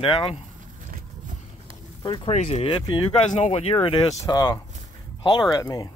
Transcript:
Down. Pretty crazy. If you guys know what year it is, holler at me.